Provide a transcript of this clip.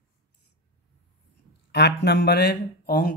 8 নম্বরের অঙ্ক।